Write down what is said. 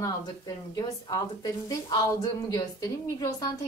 Aldıklarımı değil, aldığımı göstereyim. Migros'tan tek